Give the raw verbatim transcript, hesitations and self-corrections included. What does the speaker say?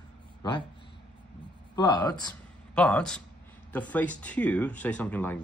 Right? But, but the phase two, say something like